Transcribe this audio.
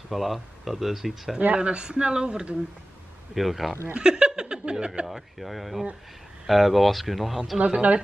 Voilà, dat is iets, hè. We gaan er snel over doen. Heel graag. Heel graag, ja. Wat was ik nu nog aan het vertellen? Nog.